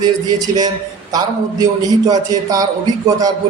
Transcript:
দিয়েছিলেন, তার মধ্যেও নিহিত আছে তার অভিজ্ঞতার।